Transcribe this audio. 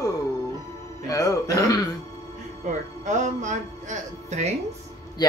Oh. Thanks. Or, thanks?